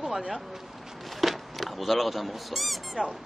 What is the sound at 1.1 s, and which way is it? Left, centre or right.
Speech, centre.